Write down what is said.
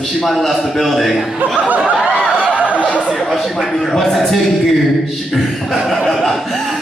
She might have left the building. She's here. Oh, she might be here. What's it to you, girl?